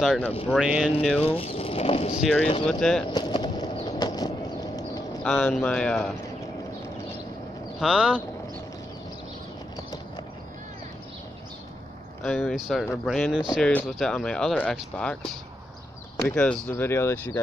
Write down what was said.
Starting a brand new series with it on my, huh? I'm going to be starting a brand new series with it on my other Xbox, because the video that you guys